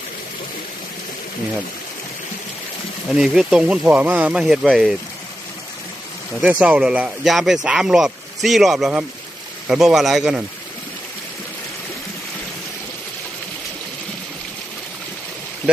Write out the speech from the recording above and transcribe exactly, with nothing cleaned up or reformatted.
นี่ครับ อันนี้คือตรงคุณพ่อมามาเฮ็ดไว้ ตั้งแต่เช้าแล้วล่ะยามไปสามรอบสี่รอบแล้วครับ คันบ่ว่าหลายก็นั่น